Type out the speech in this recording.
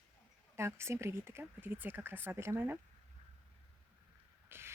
Так, всім привітики. Подивіться, яка краса біля мене.